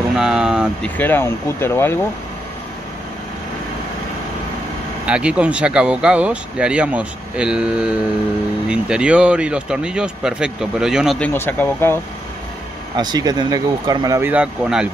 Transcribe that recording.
Una tijera, un cúter o algo. Aquí con sacabocados le haríamos el interior y los tornillos perfecto, pero yo no tengo sacabocados, así que tendré que buscarme la vida con algo.